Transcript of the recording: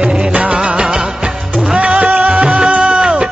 না।